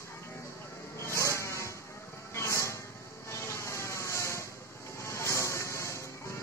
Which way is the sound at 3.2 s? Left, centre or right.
Left.